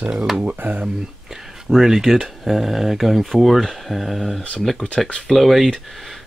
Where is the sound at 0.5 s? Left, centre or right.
Right.